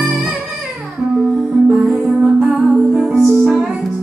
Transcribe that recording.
I am out of sight.